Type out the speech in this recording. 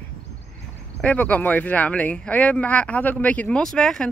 Oh, je hebt ook al een mooie verzameling. Oh, je haalt ook een beetje het mos weg en